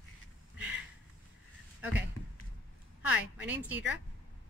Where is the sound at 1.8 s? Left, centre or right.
Centre.